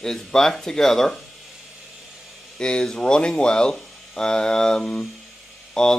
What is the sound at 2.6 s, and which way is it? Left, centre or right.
Speech, centre.